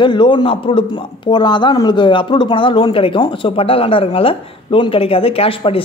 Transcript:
Loan approved போனால் தான் நம்மளுக்கு, அப்ரூவ்டு போனால் தான் லோன் கிடைக்கும். ஸோ பட்டா லேண்டாக இருக்கனால லோன் கிடைக்காது, கேஷ் பார்ட்டி.